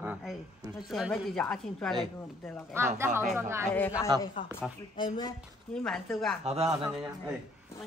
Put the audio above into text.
哎，那钱嘛就押金转来给我们得了。啊，好，哎，好，好，哎妹，你慢走啊。好的，好的，娘娘，哎。